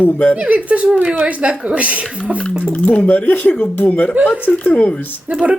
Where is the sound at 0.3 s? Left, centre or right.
Right.